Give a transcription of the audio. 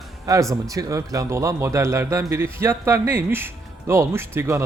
Her zaman için ön planda olan modellerden biri. Fiyatlar neymiş? Ne olmuş? Tiguan.